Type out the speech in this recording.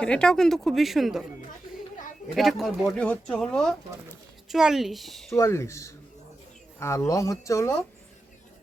এটাও কিন্তু খুবই সুন্দর। এটা আপনার বডি হচ্ছে হলো 44। 44, আর লং হচ্ছে হলো।